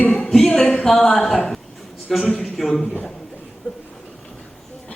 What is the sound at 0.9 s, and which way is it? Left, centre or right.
A woman's voice, centre.